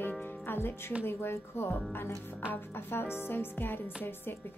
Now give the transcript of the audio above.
I literally woke up and I felt so scared and so sick because